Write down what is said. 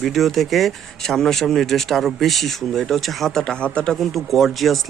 Video থেকে সামনাসামনি ড্রেসটা আরো বেশি সুন্দর। এটা হচ্ছে হাতাটা, হাতাটা কিন্তু গর্জিয়াস।